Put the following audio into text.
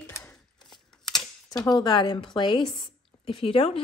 To hold that in place. If you don't